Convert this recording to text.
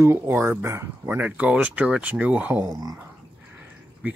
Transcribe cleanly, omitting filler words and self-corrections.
Orb when it goes to its new home.